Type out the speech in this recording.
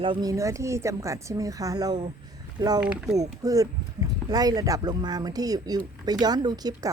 เรามีเนื้อที่จำกัดใช่ไหมคะ เราปลูกพืช ไล่ระดับลงมาเหมือนที่ไปย้อนดูคลิปเก่า